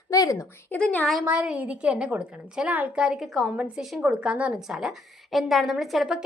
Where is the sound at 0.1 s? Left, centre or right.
Left.